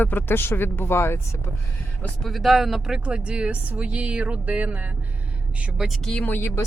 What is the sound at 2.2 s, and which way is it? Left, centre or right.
Speech, centre.